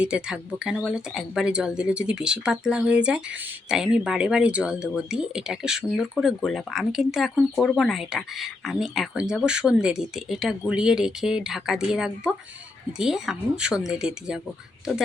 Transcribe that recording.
দিতে থাকবো। কেন বলো তো, একবারে জল দিলে যদি বেশি পাতলা হয়ে যায়, তাই আমি বারে বারে জল দেবো, দিয়ে এটাকে সুন্দর করে গোলাবো। আমি কিন্তু এখন করব না এটা, আমি এখন যাব সন্ধে দিতে। এটা গুলিয়ে রেখে ঢাকা দিয়ে রাখবো, দিয়ে আমি সন্ধে দিতে যাব। তো।